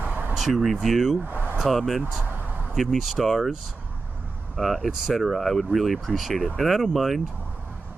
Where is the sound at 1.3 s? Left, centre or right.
Right.